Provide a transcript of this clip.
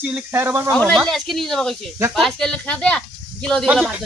এলে খায় রবার পাবো না। আজকে নিয়ে যাবা কইছে। আজকে এলে খায়া দেয়া গিলো দিয়ে ভাত।